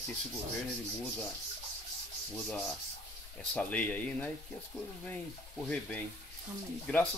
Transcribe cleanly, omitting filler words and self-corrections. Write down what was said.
Que esse governo ele muda essa lei aí, né? E que as coisas vêm correr bem. Amém. E graças